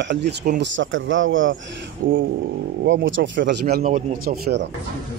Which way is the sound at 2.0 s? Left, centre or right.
Right.